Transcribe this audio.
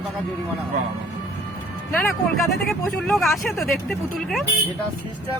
টাকা জরিমানা হবে। না না, কলকাতা থেকে প্রচুর লোক আসে তো দেখতে পুতুলকে। যেটা সিস্টেম।